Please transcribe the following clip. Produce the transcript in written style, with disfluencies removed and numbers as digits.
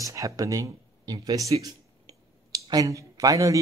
Happening in phase 6. And finally,